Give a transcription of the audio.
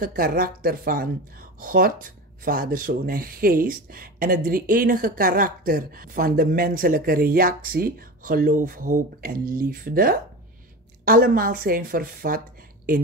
Karakter van God, Vader, Zoon en Geest, en het drie-enige karakter van de menselijke reactie, geloof, hoop en liefde, allemaal zijn vervat in.